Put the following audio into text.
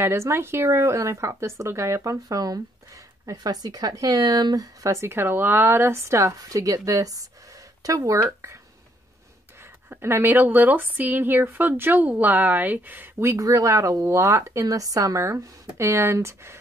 That is my hero, and then I popped this little guy up on foam. I fussy cut him, fussy cut a lot of stuff to get this to work. And I made a little scene here for July. We grill out a lot in the summer, and